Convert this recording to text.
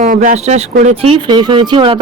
Brush trash করেছি, fresh হয়েছি। ওরা তো।